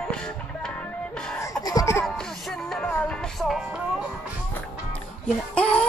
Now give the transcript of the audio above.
You're